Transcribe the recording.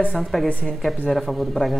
Interessante pegar esse handicap 0 a favor do Bragantino.